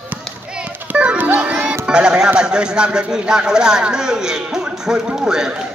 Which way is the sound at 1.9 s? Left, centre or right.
Centre.